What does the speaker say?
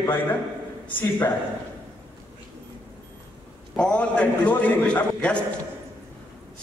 By the CPAC. All the distinguished guests.